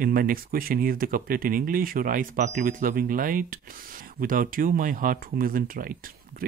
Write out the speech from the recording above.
In my next question, here is the couplet in English. Your eyes sparkle with loving light. Without you, my heart home isn't right. Great.